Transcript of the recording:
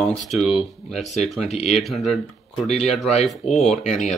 Belongs to, let's say, 2800 Cordelia Drive or any